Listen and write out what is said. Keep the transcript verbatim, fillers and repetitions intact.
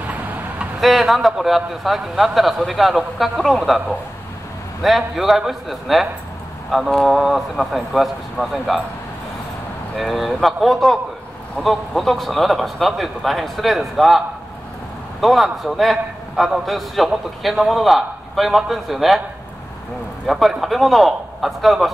で、なんだこれはっていう騒ぎになったら、それが六価クロムだと。ね、有害物質ですね。あのー、すいません、詳しくしませんが、えー、まあ、江東区、この江東区そのような場所だというと大変失礼ですが、どうなんでしょうね。あの豊洲市場、もっと危険なものがいっぱい埋まってるんですよね。うん、やっぱり食べ物を扱う場所。